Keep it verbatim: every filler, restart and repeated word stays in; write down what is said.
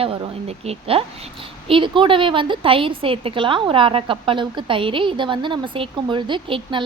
வரும் இந்த கேக்கு. இது கூடவே வந்து தயிர் சேர்த்துக்கலாம். ஒரு அரை கப் அளவுக்கு தயிர். இதை வந்து நம்ம சேர்க்கும் பொழுது கேக் நல்லா.